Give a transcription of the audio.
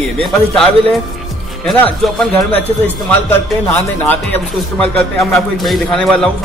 मेरे पास एक टॉवल है ना, जो अपन घर में अच्छे से इस्तेमाल करते हैं, नहाते हैं, अब उसको इस्तेमाल करते हैं। अब मैं आपको एक मैजिक दिखाने वाला हूँ।